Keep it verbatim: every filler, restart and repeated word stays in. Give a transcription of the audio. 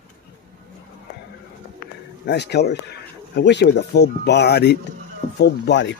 Nice colors. I wish it was a full body, full body.